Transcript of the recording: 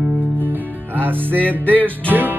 I said there's two